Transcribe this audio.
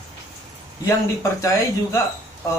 Yang dipercayai juga.